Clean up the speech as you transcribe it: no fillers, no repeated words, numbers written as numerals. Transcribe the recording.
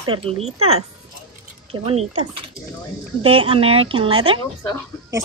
Perlitas. Qué bonitas. De American Leather.